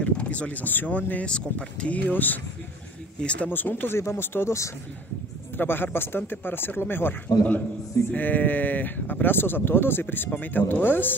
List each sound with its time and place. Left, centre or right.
0.0 s speech: left
1.2 s speech: left
3.2 s speech: left
3.4 s speech: left
3.9 s speech: left
4.5 s speech: left
5.6 s speech: left